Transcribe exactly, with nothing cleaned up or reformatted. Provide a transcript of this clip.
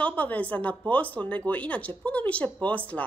Obaveza na poslu nego inače, puno više posla.